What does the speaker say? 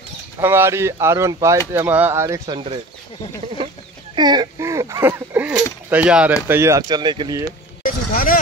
हमारी R15 Yamaha RX 100 तैयार है, तैयार चलने के लिए।